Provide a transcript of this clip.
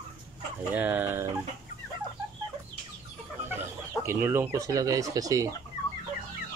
Ayan. Ayan. Kinulong ko sila guys kasi.